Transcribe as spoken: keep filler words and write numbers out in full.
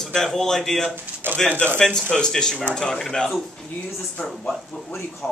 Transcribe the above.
With that whole idea of the, the fence post issue we were talking about. So you use this for what? What, what do you call?